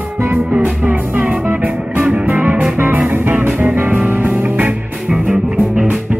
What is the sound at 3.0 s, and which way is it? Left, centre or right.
Music, right.